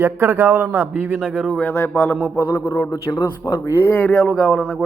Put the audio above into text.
ఎక్కడ కావాలన్నా BV Nagar, Vedayapalem, Podalakuru road, children's park, ఏ ఏరియాలో కావాలన్నా కూడా.